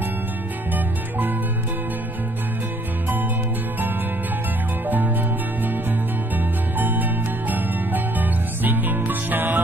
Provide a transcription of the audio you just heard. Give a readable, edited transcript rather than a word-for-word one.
Seeking to shout.